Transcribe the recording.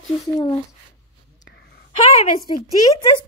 Hi, Miss McDeeds.